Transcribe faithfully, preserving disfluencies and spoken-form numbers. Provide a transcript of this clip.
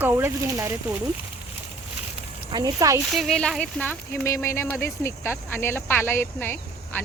कवळेच घेणार आहे तोडून. आणि चाईचे वेल आहेत ना, हे मे महिन्यामध्येच निघतात आणि याला पाला येत नाही. आणि.